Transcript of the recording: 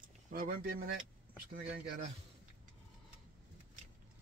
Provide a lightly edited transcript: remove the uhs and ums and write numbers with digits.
Right, won't be a minute. I'm just going to go and get her.